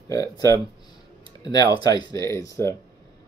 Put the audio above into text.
But now I've tasted it, it's.